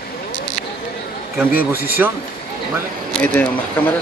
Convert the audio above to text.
Cambié de posición, ¿vale? Ahí tenemos más cámaras.